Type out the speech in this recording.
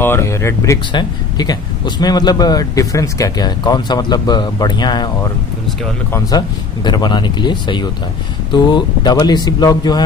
और red bricks है, ठीक है। उसमें मतलब डिफरेंस क्या क्या है, कौन सा मतलब बढ़िया है और फिर उसके बाद में कौन सा घर बनाने के लिए सही होता है। तो double AC block जो है।